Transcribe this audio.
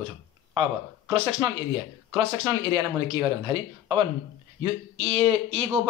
छौँ। अब cross sectional area, cross sectional एरियालाई मैले के गरेँ भन्दाखेरि अब यो ए को।